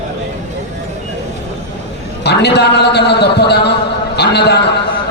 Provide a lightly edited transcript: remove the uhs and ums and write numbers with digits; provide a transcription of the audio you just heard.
అన్ని దానాల కన్నా గొప్ప దానం అన్నదానం.